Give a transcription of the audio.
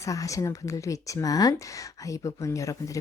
하시는 분들도 있지만 이 부분 여러분들이.